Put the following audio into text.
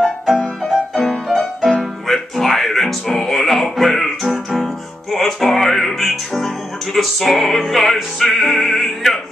Where pirates all are well-to-do, but I'll be true to the song I sing.